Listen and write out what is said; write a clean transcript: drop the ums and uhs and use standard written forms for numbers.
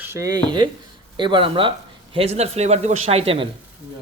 সেই রে। এবার আমরা হেজেলনাট ফ্লেভার দিব 60 ml।